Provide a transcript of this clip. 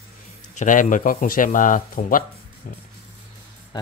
Sau đây em mời các bác cùng xem thùng vách.